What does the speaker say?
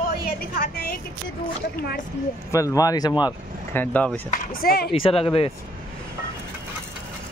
ये दिखाते हैं ये कितनी दूर तक मारती है। पर मार इसे, मार दाब इसे, इसे रख दे।